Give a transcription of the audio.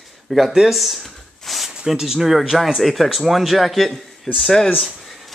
We got this vintage New York Giants Apex 1 jacket. It says